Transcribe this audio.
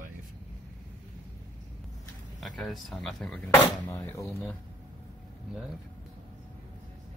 Wave. Okay, this time I think we're going to try my ulnar nerve.